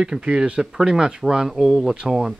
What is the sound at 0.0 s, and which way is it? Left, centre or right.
Speech, centre.